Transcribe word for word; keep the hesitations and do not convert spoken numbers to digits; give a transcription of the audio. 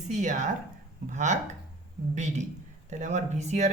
VCR ভাগ BD. তাহলে আমার ভিসিআর।